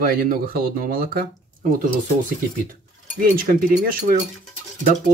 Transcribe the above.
Немного холодного молока. Вот уже соус и кипит. Венчиком перемешиваю до